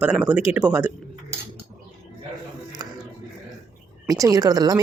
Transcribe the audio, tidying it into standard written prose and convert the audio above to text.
தான் நமக்கு வந்து கெட்டு போகாது. மிச்சம் இருக்கிறது எல்லாமே.